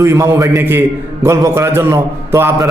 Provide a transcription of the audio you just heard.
দুই মামু ভাগ্নেকে গল্প করার জন্য। তো আপনারা।